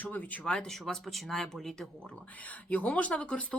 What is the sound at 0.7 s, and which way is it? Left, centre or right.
Speech, centre.